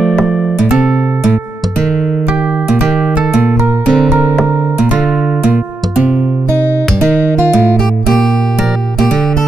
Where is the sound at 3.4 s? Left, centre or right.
Right.